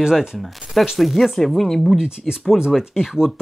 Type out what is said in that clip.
Обязательно. Так что если вы не будете использовать их вот